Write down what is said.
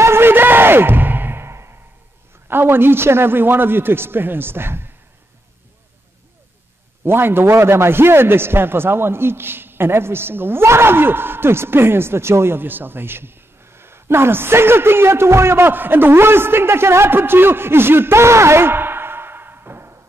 Every day. I want each and every one of you to experience that. Why in the world am I here in this campus? I want each and every single one of you to experience the joy of your salvation. Not a single thing you have to worry about. And the worst thing that can happen to you is you die.